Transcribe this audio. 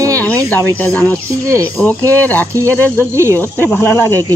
আমি দাবিটা জানাচ্ছি যে ওকে রাখিয়ে যদি ওতে ভালো লাগে।